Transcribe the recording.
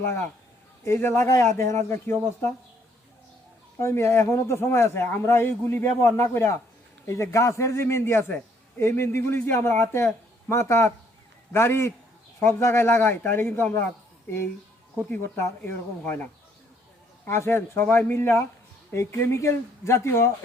লাগা, এই যে লাগাইয়া দেখেন আজকে কি অবস্থা। ওই মেয়ে, এখনও তো সময় আছে, আমরা এইগুলি ব্যবহার না কইরা এই যে গাছের যে মেহেন্দি আছে, এই মেহেন্দিগুলি যদি আমরা হাতে, মাথাত, দাড়ি সব জায়গায় লাগাই, তাহলে কিন্তু আমরা এই ক্ষতি করতে এরকম হয় না। আসেন সবাই মিল্লা এই কেমিক্যাল জাতীয়।